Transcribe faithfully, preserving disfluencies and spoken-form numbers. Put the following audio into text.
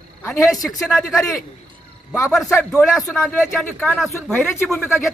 आणि हे शिक्षणाधिकारी बाबरसाहेब डोळे असून आंधळ्याची आणि कान असून भैरेची भूमिका घेत.